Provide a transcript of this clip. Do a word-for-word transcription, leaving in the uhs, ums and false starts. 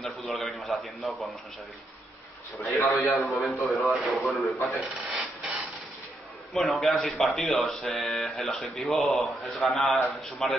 El fútbol que venimos haciendo podemos conseguirlo. ¿Ha llegado ya el momento de no dar por bueno un empate? Bueno, quedan seis partidos. Eh, el objetivo es ganar, sumar de